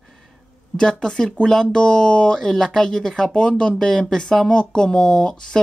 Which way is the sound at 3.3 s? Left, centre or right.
Left.